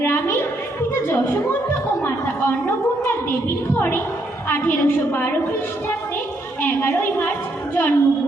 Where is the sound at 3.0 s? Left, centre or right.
Left.